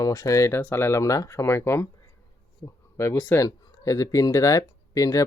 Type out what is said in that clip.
সমস্যা নেই, এটা চালাইলাম না, সময় কম ভাই, বুঝছেন? এই যে পেন ড্রাইভ।